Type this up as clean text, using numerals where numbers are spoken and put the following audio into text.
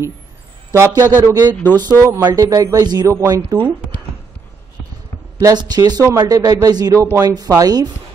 तो आप क्या करोगे, 200 multiplied by 0.2 plus 600 multiplied by 0.5।